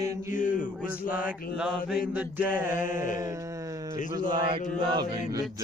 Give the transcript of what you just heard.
You was like loving the dead. It was like loving the